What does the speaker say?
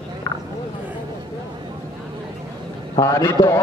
ᱟᱨ ᱱᱤᱛᱚᱜ।